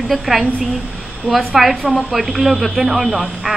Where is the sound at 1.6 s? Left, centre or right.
Centre.